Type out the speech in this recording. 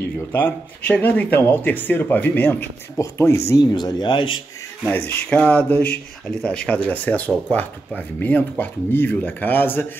Tá? Chegando então ao terceiro pavimento, portõezinhos, aliás, nas escadas, ali está a escada de acesso ao quarto pavimento, quarto nível da casa.